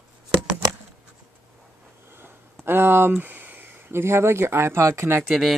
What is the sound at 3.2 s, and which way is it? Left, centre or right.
Speech, right.